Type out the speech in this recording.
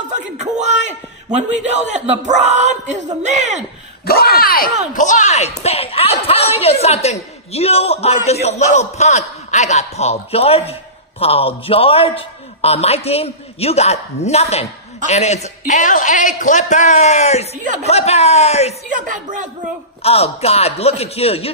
Fucking Kawhi when we know that LeBron is the man? Kawhi! Kawhi! I'm telling you something. You are just a little punk. I got Paul George on my team. You got nothing. And it's LA Clippers! Clippers! You got bad breath, bro. Oh, God, look at you. You